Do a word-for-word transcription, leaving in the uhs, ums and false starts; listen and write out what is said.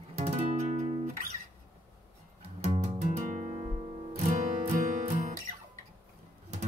(no speech)